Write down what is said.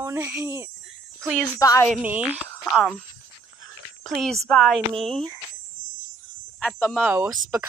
Please buy me. Please buy me at the most, because